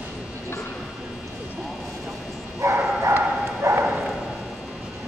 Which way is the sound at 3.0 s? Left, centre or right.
Right.